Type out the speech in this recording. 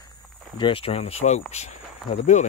Dressed around the slopes of the building.